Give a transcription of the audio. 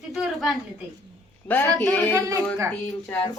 ती दोर बांधले ते. सात बघ, एक, दोन, झाले नाहीत का? तीन, चार.